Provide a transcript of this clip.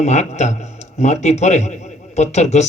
હાંકતા માટી ફરે, પથ્થર ઘસે.